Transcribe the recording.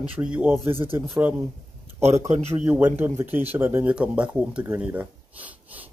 Country you are visiting from, or the country you went on vacation and then you come back home to Grenada.